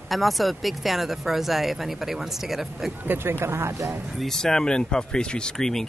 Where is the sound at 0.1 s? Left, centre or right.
Centre.